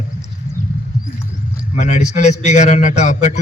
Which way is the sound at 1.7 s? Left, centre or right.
Left.